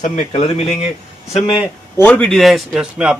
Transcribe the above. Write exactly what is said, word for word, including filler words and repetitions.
सब में कलर मिलेंगे, सब में और भी डिजाइन इसमें आप।